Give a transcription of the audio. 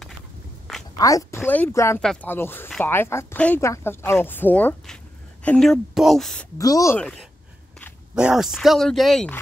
I've played Grand Theft Auto 5, I've played Grand Theft Auto 4, and they're both good. They are stellar games.